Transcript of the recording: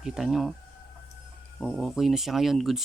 Kita nyo. Oh, okay na siya ngayon. Good.